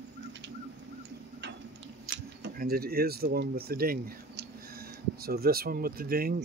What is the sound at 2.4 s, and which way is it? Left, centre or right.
Speech, right.